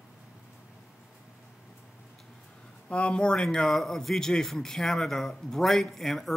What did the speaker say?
Morning, VJ from Canada. Bright and